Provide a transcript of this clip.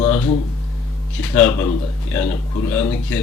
Allah'ın kitabında, yani Kur'an-ı Kerim.